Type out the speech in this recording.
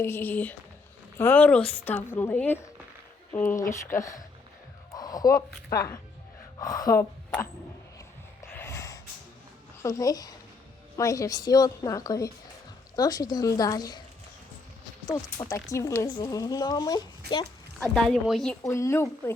На розставних ніжках. Хопа, хопа. Вони майже всі однакові. Тож йдемо далі. Тут отакі внизу гноми є, а далі мої улюблені.